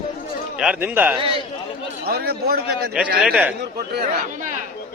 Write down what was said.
ಯಾರು ನಿಮ್ದ? ಅವ್ರಿಗೆ ಬೋರ್ಡ್ ಬೇಕಂತ. ಎಷ್ಟು ರೇಟ್? 500 ಕೊಟ್ಟು.